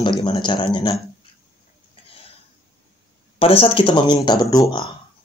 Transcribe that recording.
Bagaimana caranya? Nah, pada saat kita meminta berdoa,